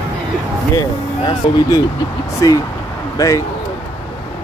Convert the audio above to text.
Yeah, that's what we do. See, babe.